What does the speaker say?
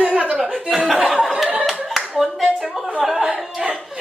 하잖아. 뭔데 제목을 말하라고.